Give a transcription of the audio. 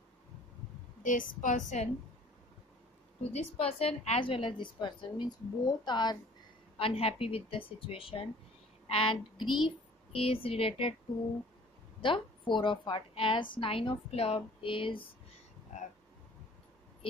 this person, to this person as well as this person, means both are unhappy with the situation. And grief is related to the Four of Heart, as Nine of Club is